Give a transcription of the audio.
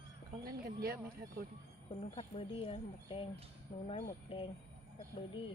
เขาเล่นกันเยอะไหมคะคุณ คุณพักเบอร์ดี้นะหมวกแดงหนูน้อยหมวกแดงพักเบอร์ดี้